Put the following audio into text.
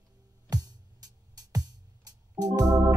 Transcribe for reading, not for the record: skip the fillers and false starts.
(no speech)